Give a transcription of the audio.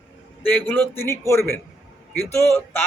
তো এগুলো তিনি করবেন, কিন্তু।